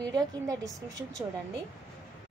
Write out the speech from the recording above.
Video కింద description చూడండి.